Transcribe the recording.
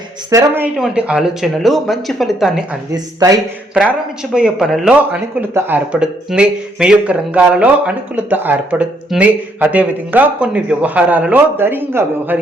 స్థిరమైనటువంటి ఆలోచనలు మంచి ఫలితాన్ని అందిస్తాయి. ప్రారంభించబోయే పనుల్లో అనుకూలత ఏర్పడుతుంది. మీ యొక్క రంగాలలో అనుకూలత ఏర్పడుతుంది. అదేవిధంగా కొన్ని వ్యవహారాలలో ధైర్యంగా.